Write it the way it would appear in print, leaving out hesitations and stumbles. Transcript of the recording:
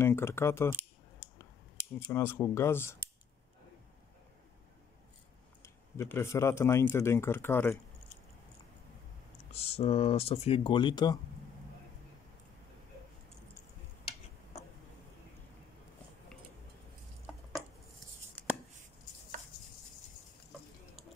Încărcată, funcționează cu gaz. De preferat înainte de încărcare să fie golită.